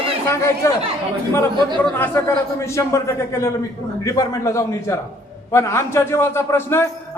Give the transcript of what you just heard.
सांगायचं तुम्हाला फोन करून असं करा तुम्ही, 100% केलेलं मी डिपार्टमेंटला जाऊन विचारा. पण आमच्या जीवाचा प्रश्न आहे.